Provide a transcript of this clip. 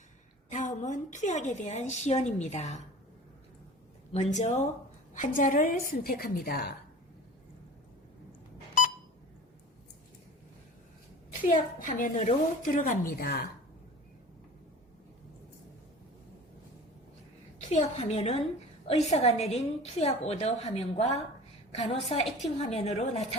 다음은 투약에 대한 시연입니다. 먼저 환자를 선택합니다. 투약 화면으로 들어갑니다. 투약 화면은 의사가 내린 투약 오더 화면과 간호사 액팅 화면으로 나타납니다.